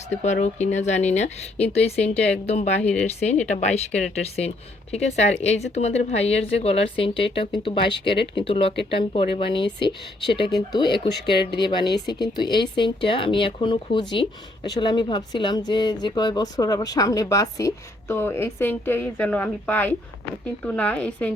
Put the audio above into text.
বুঝতে পারো কিনা জানি না, কিন্তু এই চেনটা একদম বাহিরের চেন, এটা 22 ক্যারেটের চেন, ঠিক আছে। আর এই যে তোমাদের ভাইয়ের যে গলার চেনটা, এটাও কিন্তু 22 ক্যারেট, কিন্তু লকেটটা আমি পরে বানিয়েছি, সেটা কিন্তু 21 ক্যারেট দিয়ে বানিয়েছি। কিন্তু এই চেনটা আমি এখনও খুঁজি। আসলে আমি ভাবছিলাম যে যে কয় বছর আবার সামনে বাঁচি, তো এই চেনটাই যেন আমি পাই, কিন্তু না, এই চেন।